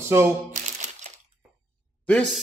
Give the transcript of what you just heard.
So this